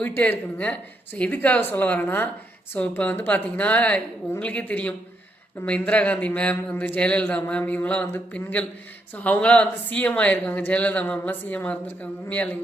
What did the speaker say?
போயிட்டே இருக்கணுங்க. ஸோ எதுக்காக சொல்ல வரேன்னா, ஸோ இப்போ வந்து பார்த்தீங்கன்னா உங்களுக்கே தெரியும், நம்ம இந்திரா காந்தி மேம் வந்து ஜெயலலிதா மேம் இவங்களாம் வந்து பெண்கள். ஸோ அவங்களாம் வந்து சிஎம் ஆயிருக்காங்க. ஜெயலலிதா மேம்லாம் சிஎம்மாக இருந்திருக்காங்க. உண்மையா இல்லைங்களா?